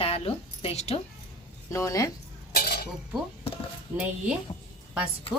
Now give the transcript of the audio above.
ఆలు పేస్టు, నూనె, ఉప్పు, నెయ్యి, పసుపు.